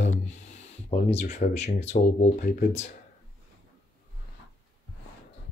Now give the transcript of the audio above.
Well, it needs refurbishing. It's all wallpapered.